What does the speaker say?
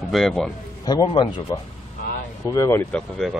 900원. 100원만 줘봐. 900원 있다, 900원.